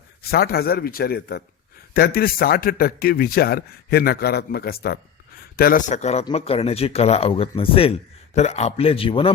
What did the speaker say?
60,000 विचार येतात. त्यातील 60% विचार हे नकारात्मक असतात. त्याला सकारात्मक करण्याची कला अवगत नसेल तर आपल्या जीवना.